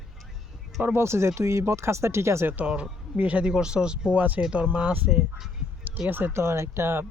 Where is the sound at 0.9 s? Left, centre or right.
Right.